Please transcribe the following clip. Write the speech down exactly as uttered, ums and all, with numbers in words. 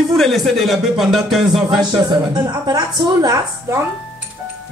Vous le laissez délabrer pendant quinze ans, vingt ans, ça va. Een, een apparaat zo laat, dan.